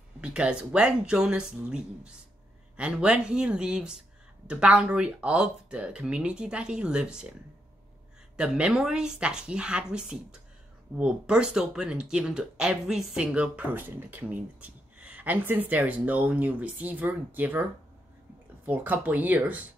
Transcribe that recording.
Because when Jonas leaves, and when he leaves the boundary of the community that he lives in, the memories that he had received will burst open and given to every single person in the community. And since there is no new receiver, giver for a couple years,